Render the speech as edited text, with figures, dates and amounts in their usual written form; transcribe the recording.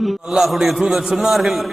அல்லாஹ்வுடைய தூதர் சொன்னார்கள்.